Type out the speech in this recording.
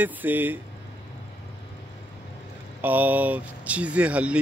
سے چیزیں ہلی۔